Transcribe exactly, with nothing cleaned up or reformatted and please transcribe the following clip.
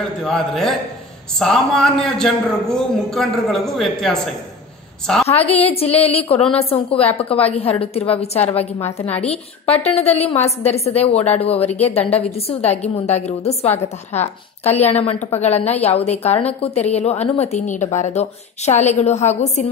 ಹೇಳ್ತೀವಿ. ಆದರೆ ಸಾಮಾನ್ಯ ಜನರಿಗೂ ಮುಖಂಡರುಗಳಿಗೂ ವ್ಯತ್ಯಾಸ ಇದೆ. ಹಾಗೆಯೇ ಜಿಲ್ಲೆಯಲ್ಲಿ ಕೊರೋನಾ ಸೋಂಕು ವ್ಯಾಪಕವಾಗಿ ಹರಡುತ್ತಿರುವ ವಿಚಾರವಾಗಿ ಮಾತನಾಡಿ, ಪಟ್ಟಣದಲ್ಲಿ ಮಾಸ್ಕ್ ಧರಿಸದೆ ಓಡಾಡುವವರಿಗೆ ದಂಡ ವಿಧಿಸುವುದಾಗಿ ಮುಂದಾಗಿರುವುದು ಸ್ವಾಗತಾರ್ಹ. ಕಲ್ಯಾಣ ಮಂಟಪಗಳನ್ನು ಯಾವುದೇ ಕಾರಣಕ್ಕೂ ತೆರೆಯಲು ಅನುಮತಿ ನೀಡಬಾರದು. ಶಾಲೆಗಳು ಹಾಗೂ ಸಿನಿಮಾ.